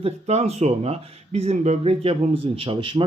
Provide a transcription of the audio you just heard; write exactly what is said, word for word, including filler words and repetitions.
Sonra bizim böbrek yapımızın çalışma